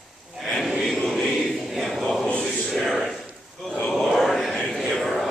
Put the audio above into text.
And we believe in the Holy Spirit, the Lord and giver.